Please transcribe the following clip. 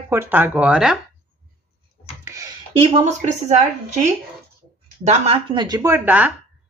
Cortar agora. E vamos precisar da máquina de bordar.